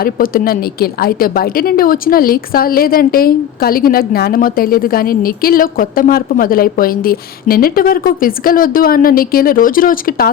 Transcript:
మారిపోతున్న నిఖిల్. అయితే బయట నుండి వచ్చిన లీక్సా లేదంటే కలిగిన జ్ఞానమో తెలియదు కానీ నిఖిల్లో కొత్త మార్పు మొదలైపోయింది. నిన్నటి వరకు ఫిజికల్ వద్దు అన్న నిఖిల్ రోజు రోజుకి.